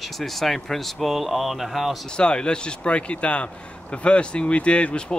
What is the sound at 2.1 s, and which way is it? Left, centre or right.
Speech, centre.